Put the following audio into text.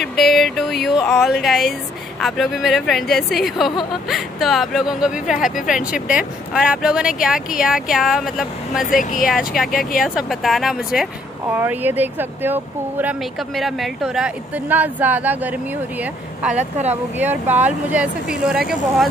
Day to you all guys. आप लोग भी मेरे फ्रेंड जैसे ही हो, तो आप लोगों को भी happy friendship day. और आप लोगों ने क्या किया, क्या मतलब मज़े किए आज, क्या क्या किया सब बताना मुझे। और ये देख सकते हो पूरा मेकअप मेरा मेल्ट हो रहा है, इतना ज़्यादा गर्मी हो रही है, हालत ख़राब हो गई है। और बाल मुझे ऐसे फील हो रहा है कि बहुत।